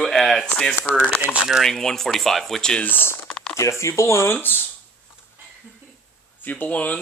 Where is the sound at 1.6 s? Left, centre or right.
Centre.